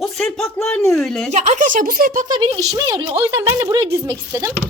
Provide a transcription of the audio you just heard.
O selpaklar ne öyle? Ya arkadaşlar bu selpaklar benim işime yarıyor. O yüzden ben de buraya dizmek istedim.